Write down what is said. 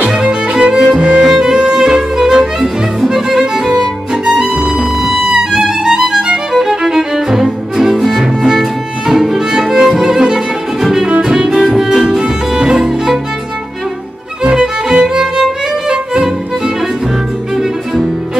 (no speech)